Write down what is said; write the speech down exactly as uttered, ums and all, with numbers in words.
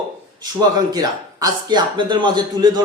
শুভাকাঙ্ক্ষীরা, আজকে আপনাদের মাঝে তুলে ধর।